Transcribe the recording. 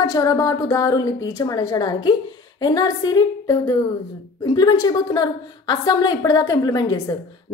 చొరబాటుదారుల్ని పీచమణచడానికి ఎన్ఆర్సీని implement చేయబోతున్నారు. అస్సాంలో ఇప్పటిదాకా ఇంప్లిమెంట్ చేశారు.